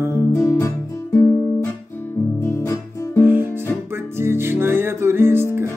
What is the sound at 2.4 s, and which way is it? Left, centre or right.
Music, left.